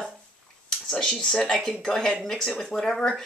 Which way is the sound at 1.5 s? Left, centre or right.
Centre.